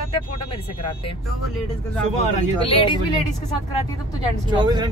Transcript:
कराते हैं, फोटो मेरे से कराते हैं। तो वो लेडीज के साथ फोटो सुबह आना चाहिए था। लेडीज भी लेडीज के साथ कराती है, तब तो जेंट्स के साथ।